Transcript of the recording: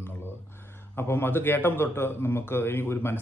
എന്നുള്ളത്. അപ്പം അത് കേട്ടം തൊട്ട് നമുക്ക് ഒരു മനസ്സിൽ.